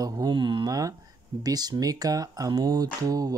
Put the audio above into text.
Allahumma bismika amutu.